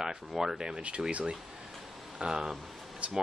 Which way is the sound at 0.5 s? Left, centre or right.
Right.